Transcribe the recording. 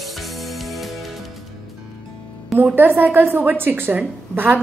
Motorcycle सोबत शिक्षण भाग.